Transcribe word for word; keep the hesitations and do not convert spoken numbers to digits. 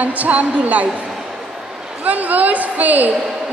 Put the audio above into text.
And charm to life. When words fail,